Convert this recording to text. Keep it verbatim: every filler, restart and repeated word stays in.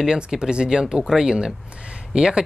Зеленский, президент Украины. И я